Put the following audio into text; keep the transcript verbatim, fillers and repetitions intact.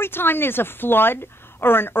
Every time there's a flood or an